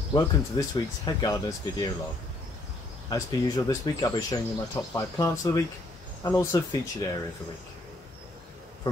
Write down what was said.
Welcome to this week's Head Gardener's video log. As per usual this week I'll be showing you my top 5 plants of the week and also featured area of the week. From